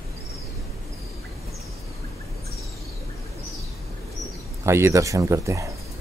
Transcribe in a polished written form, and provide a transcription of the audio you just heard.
आइए दर्शन करते हैं।